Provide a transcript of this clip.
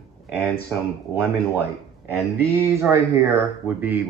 and some lemon light. And these right here would be